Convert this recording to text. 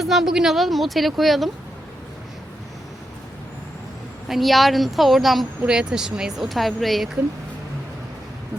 Azından bugün alalım, otele koyalım. Hani yarın ta oradan buraya taşımayız. Otel buraya yakın.